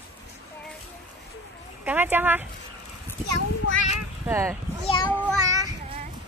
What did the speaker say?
赶快浇花。浇花。对。浇花。